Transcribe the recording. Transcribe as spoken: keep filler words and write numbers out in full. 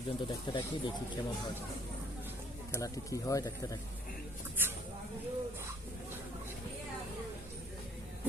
পর্যন্ত দেখতে থাকি, দেখি কেমন হয় খেলাটি, কি হয় দেখতে থাকি।